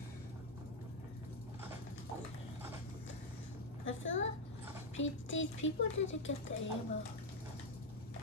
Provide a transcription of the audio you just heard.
I feel like these people didn't get the ammo.